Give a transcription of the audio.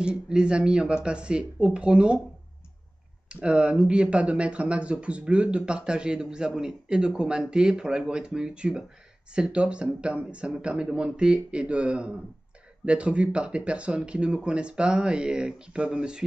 Les amis, on va passer au prono. N'oubliez pas de mettre un max de pouces bleus, de partager, de vous abonner et de commenter. Pour l'algorithme YouTube, c'est le top. Ça me permet de monter et d'être vu par des personnes qui ne me connaissent pas et qui peuvent me suivre.